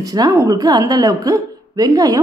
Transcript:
உங்களுக்கு அந்த அளவுக்கு வெங்காயம்.